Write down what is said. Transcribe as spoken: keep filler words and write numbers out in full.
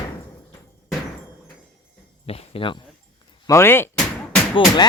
นี่พี่น้อง เมาลิ ปลูกแล้ว.